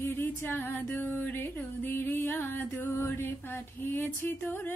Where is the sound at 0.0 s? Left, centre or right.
Left.